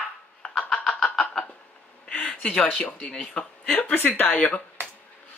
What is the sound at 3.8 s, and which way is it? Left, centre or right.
Speech, left.